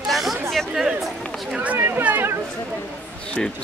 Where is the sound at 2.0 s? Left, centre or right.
Right.